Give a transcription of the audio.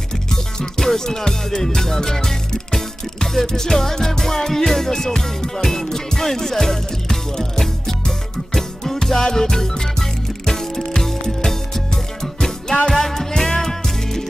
Personal credential, yeah. He said, sure, I never want to hear no something from you, you know. Go inside of the cheap boy. Brutality. Loud and clear.